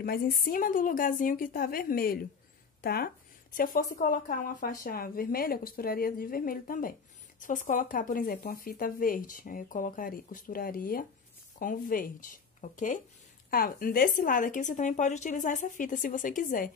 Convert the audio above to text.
Mas em cima do lugarzinho que tá vermelho, tá? Se eu fosse colocar uma faixa vermelha, eu costuraria de vermelho também. Se fosse colocar, por exemplo, uma fita verde, aí eu colocaria, costuraria com o verde, ok? Ah, desse lado aqui, você também pode utilizar essa fita, se você quiser.